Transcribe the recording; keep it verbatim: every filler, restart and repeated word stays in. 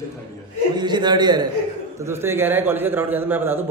U ji third year है। तो दोस्तों ये कह रहा है कॉलेज का ग्राउंड कैसा, मैं बता दूँ।